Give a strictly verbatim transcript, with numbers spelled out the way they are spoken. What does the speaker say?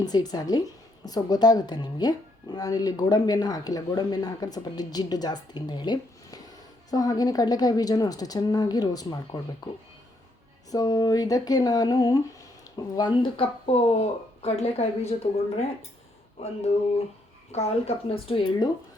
Seeds ಆಗಲಿ, so ಗೊತ್ತಾಗುತ್ತೆ ನಿಮಗೆ. ನಾನಿಲ್ಲಿ ಗೋಡಂಬಿಯನ್ನು ಹಾಕಿಲ್ಲ, ಗೋಡಂಬಿಯನ್ನು ಹಾಕಿದ್ರೆ ಸ್ವಲ್ಪ ಜಿಡ್ಡು ಜಾಸ್ತಿ ಅಂತ ಹೇಳಿ. ಸೊ ಹಾಗೆಯೇ ಕಡಲೆಕಾಯಿ ಬೀಜನೂ ಅಷ್ಟೇ ಚೆನ್ನಾಗಿ ರೋಸ್ಟ್ ಮಾಡ್ಕೊಳ್ಬೇಕು. ಸೊ ಇದಕ್ಕೆ ನಾನು ಒಂದು ಕಪ್ಪು ಕಡಲೆಕಾಯಿ ಬೀಜ ತೊಗೊಂಡ್ರೆ ಒಂದು ಕಾಲು ಕಪ್ನಷ್ಟು ಎಳ್ಳು.